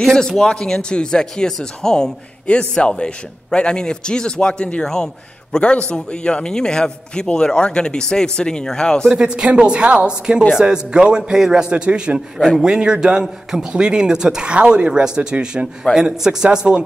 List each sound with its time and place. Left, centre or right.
0.0 s speech: centre
9.1 s a woman's voice: centre